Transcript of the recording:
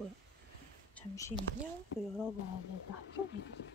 잠시만요. 또 열어봐야 한 손이고.